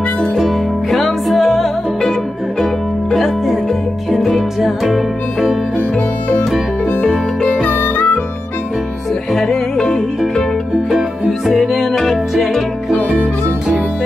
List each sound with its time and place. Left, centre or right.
0.4 s music: centre
3.2 s music: centre
5.8 s music: left
7.8 s music: left
9.3 s music: centre
10.9 s music: centre